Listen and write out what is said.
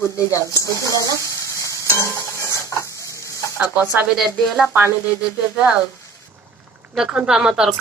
ଭୁଲି ଯାଉଛି, ବୁଝିଲେ ନା? ଆଉ କଷା ବି ରେଡି ହେଲା, ପାଣି ଦେଇଦେବି ଏବେ। ଆଉ ଦେଖନ୍ତୁ ଆମ ତରକାରୀ।